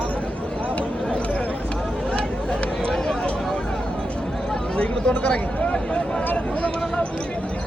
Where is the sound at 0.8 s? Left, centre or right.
Left.